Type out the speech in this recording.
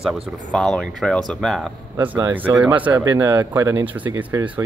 I was sort of following trails of math. That's nice. So it must have been quite an interesting experience for